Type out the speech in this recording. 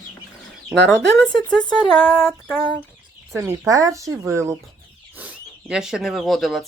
Народилася цесарятка. Це мій перший вилуп. Я ще не виводила.